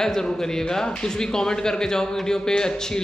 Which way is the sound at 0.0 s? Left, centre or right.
Centre.